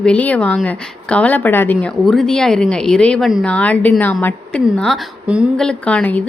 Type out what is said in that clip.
வெளியே வாங்க, கவலைப்படாதீங்க, உறுதியாக இருங்க. இறைவன் நாடுனா மட்டும்தான் உங்களுக்கான இது.